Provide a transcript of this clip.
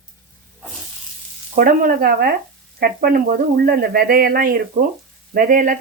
குடமிளகாவை cut பண்ணும்போது உள்ளே அந்த விதையெல்லாம் இருக்கும். விதையெல்லாம்.